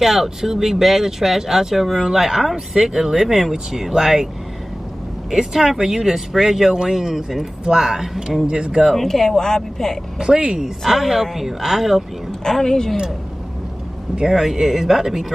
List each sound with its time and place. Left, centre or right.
0.0 s speech: centre
5.3 s speech: centre
8.5 s speech: right
8.9 s speech: centre
10.1 s speech: centre
10.9 s speech: centre
12.3 s speech: centre
14.3 s speech: centre